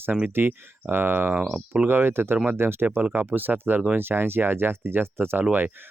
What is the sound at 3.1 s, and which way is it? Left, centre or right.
Speech, right.